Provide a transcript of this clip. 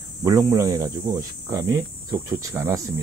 물렁물렁해가지고 식감이 속 좋지가 않았습니다.